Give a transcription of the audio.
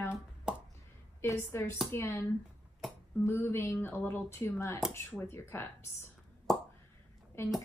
Is their skin moving a little too much with your cups? And you